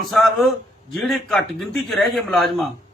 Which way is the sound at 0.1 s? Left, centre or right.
Centre.